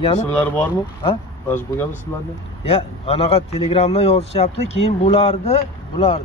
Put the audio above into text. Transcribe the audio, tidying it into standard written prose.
Ismlari bormi? Ha? Yozib qo'yganmi ismlarini? Ya, anaqa Telegramdan yozishyapti, keyin bularni.